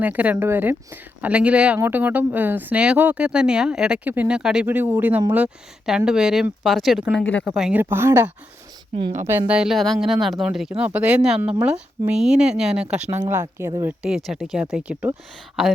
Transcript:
അങ്ങനെയൊക്കെ രണ്ടുപേരെയും അല്ലെങ്കിൽ അങ്ങോട്ടും ഇങ്ങോട്ടും സ്നേഹമൊക്കെ തന്നെയാണ്. ഇടയ്ക്ക് പിന്നെ കടിപിടി കൂടി നമ്മൾ രണ്ടുപേരെയും പറിച്ചെടുക്കണമെങ്കിലൊക്കെ ഭയങ്കര പാടാണ്. അപ്പോൾ എന്തായാലും അതങ്ങനെ നടന്നുകൊണ്ടിരിക്കുന്നു. അപ്പോൾ അതേ നമ്മൾ മീൻ ഞാൻ കഷ്ണങ്ങളാക്കി അത് വെട്ടി ചട്ടിക്കകത്തേക്കിട്ടു.